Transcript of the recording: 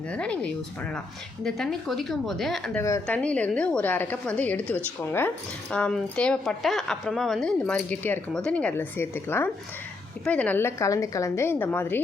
இருந்ததுன்னா நீங்கள் யூஸ் பண்ணலாம். இந்த தண்ணி கொதிக்கும் போது அந்த தண்ணியிலேருந்து ஒரு அரை கப் வந்து எடுத்து வச்சுக்கோங்க. தேவைப்பட்ட அப்புறமா வந்து இந்த மாதிரி கெட்டியாக இருக்கும்போது நீங்கள் அதில் சேர்த்துக்கலாம். இப்போ இதை நல்லா கலந்து கலந்து இந்த மாதிரி.